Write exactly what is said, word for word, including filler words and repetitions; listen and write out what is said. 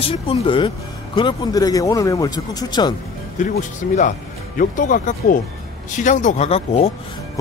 분들, 그럴 분들에게 오늘 매물 적극 추천 드리고 싶습니다. 역도 가깝고 시장도 가깝고.